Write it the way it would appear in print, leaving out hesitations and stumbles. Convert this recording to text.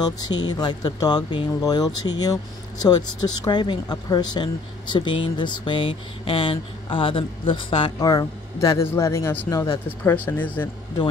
Like the dog being loyal to you. So it's describing a person to being this way, and the fact, or that is letting us know that this person isn't doing.